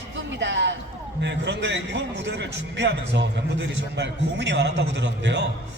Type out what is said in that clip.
기쁩니다. 네, 그런데 이번 무대를 준비하면서 멤버들이 정말 고민이 많았다고 들었는데요.